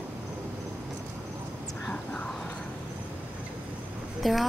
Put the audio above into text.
I don't know. There